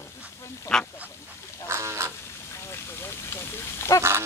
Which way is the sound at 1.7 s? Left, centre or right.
Right.